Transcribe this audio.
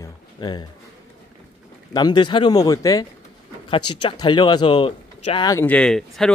예. 남들 사료 먹을 때 같이 쫙 달려가서 쫙 이제 사료.